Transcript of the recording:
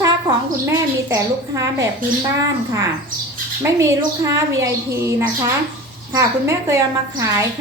ค้าของคุณแม่มีแต่ลูกค้าแบบพื้นบ้านค่ะ ไม่มีลูกค้า VIP นะคะ ค่ะคุณแม่เคยเอามาขาย